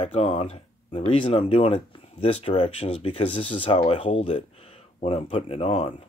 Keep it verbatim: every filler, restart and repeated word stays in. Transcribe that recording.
Back on. And the reason I'm doing it this direction is because this is how I hold it when I'm putting it on.